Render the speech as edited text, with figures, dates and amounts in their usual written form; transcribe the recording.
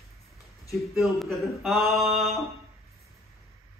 Chipte upikate ha.